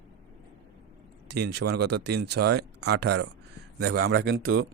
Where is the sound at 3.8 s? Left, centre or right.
Right.